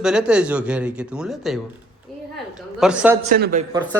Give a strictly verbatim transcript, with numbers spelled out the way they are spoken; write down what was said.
લેતા આવજો ઘેરે કે હું લેતા આવ્યો. એ સારું કામ. પ્રસાદ છે ને ભાઈ, પ્રસાદ.